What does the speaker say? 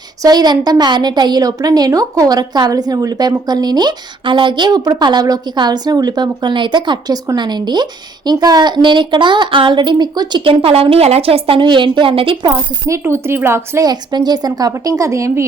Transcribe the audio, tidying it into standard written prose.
So ఇదంతా marinate అయ్యే లోపల నేను కూరకు కావాల్సిన ఉల్లిపాయ ముక్కల్ని అలాగే ఇప్పుడు పలావ్లోకి కావాల్సిన ఉల్లిపాయ ముక్కల్ని అయితే కట్ చేసుకున్నానండి. ఇంకా నేను ఇక్కడ ఆల్రెడీ మీకు చికెన్ పలావ్ని ఎలా చేస్తాను ఏంటి అన్నది ప్రాసెస్ని 2-3 వ్లాగ్స్లో ఎక్స్ప్లెయిన్ చేశాను కాబట్టి ఇంకా అదేం.